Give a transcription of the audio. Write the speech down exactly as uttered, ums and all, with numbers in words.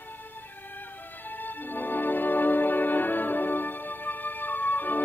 (no speech)